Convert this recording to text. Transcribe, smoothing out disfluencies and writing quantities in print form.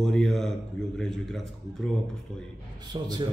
Koju određuje gradska uprava, postoji Socijalna.